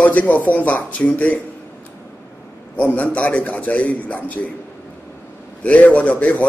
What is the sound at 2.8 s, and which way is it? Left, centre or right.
A man's voice, left.